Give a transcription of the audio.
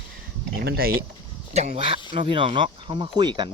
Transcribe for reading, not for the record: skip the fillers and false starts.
ให้มันได้จังหวะเนาะพี่น้องเนาะเฮามาคุยกัน